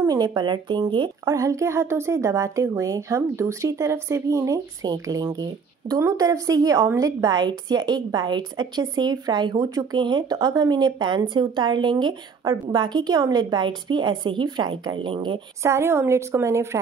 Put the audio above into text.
हम इन्हें पलट देंगे और हल्के हाथों से दबाते हुए हम दूसरी तरफ से भी इन्हें सेंक लेंगे। दोनों तरफ से ये ऑमलेट बाइट्स या एग बाइट्स अच्छे से फ्राई हो चुके हैं। तो अब हम इन्हें पैन से उतार लेंगे और बाकी के ऑमलेट बाइट्स भी ऐसे ही फ्राई कर लेंगे। सारे ऑमलेट्स को मैंने फ्राई